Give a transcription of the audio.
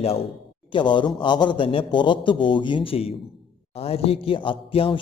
മിക്കവാറും അവർ തന്നെ പുറത്തു പോവുകയും ചെയ്യും. ആര്യയ്ക്ക് അത്യാവശ്യം.